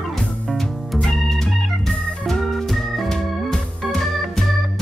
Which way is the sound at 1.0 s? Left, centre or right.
Centre.